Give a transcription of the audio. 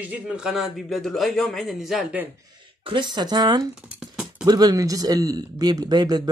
جديد من قناة بيبليدر لؤي. اليوم عندنا نزال بين كريس ساتان بلبل من جزء البيبليد.